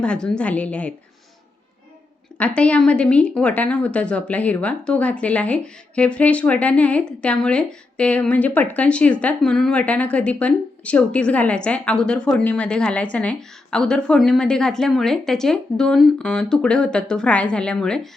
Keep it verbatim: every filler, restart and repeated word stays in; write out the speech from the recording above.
भाजून झालेले आहेत. आता यामध्ये मी वटाणा होता जो आपला हिरवा तो घातलेला आहे. हे फ्रेश वटाणे आहेत, त्यामुळे ते म्हणजे पटकन शिजतात, म्हणून वटाणा कधी पण शेवटीच घालायचा आहे, अगोदर फोडणीमध्ये घालायचा नाही. अगोदर फोडणीमध्ये घातल्यामुळे त्याचे दोन तुकडे होतात तो फ्राय झाल्यामुळे.